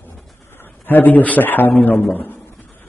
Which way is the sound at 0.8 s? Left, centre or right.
Left.